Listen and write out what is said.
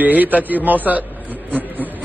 Viejita chismosa.